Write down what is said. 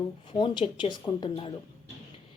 Phone check చేసుకుంటున్నాడు.